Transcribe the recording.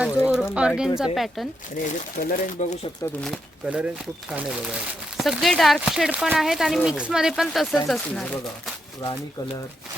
जो एकदम lightweight आहे. Organza pattern. आणि याच्यात कलर रेंज बघू शकता तुम्ही, कलर रेंज खूप छान आहे बघा याचा. सगळे डार्क शेड पण आहेत आणि मिक्स मध्ये पण तसंच असणार. Fancy, हे बघा, राणी कलर.